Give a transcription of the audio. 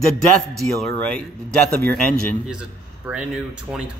The death dealer, right? The death of your engine. He has a brand new 2020.